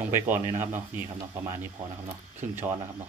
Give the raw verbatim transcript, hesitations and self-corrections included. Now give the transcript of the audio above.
ลงไปก่อนเลยนะครับเนาะนี่ครับเนาะประมาณนี้พอนะครับเนาะครึ่งช้อนนะครับเนาะ